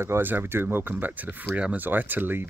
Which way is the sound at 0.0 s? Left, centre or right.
Right.